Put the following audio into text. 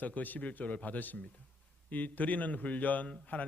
그 11조를 받으십니다. 이 드리는 훈련, 하나님.